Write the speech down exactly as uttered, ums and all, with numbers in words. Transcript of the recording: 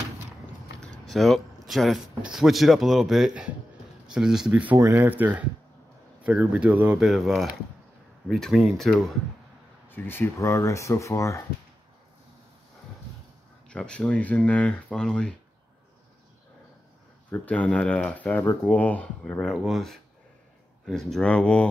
So try to switch it up a little bit instead of just the before and after. Figured we'd do a little bit of uh, between too, so you can see the progress so far. Drop ceilings in there finally. Rip down that uh, fabric wall, whatever that was. Put in some drywall.